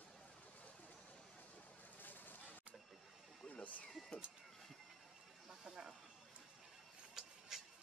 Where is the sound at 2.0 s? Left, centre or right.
Left.